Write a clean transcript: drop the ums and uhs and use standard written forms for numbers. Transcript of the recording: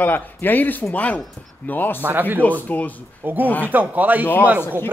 Lá. E aí eles fumaram. Nossa, maravilhoso. Que gostoso. Ô Gu, Vitão, cola aí que, mano,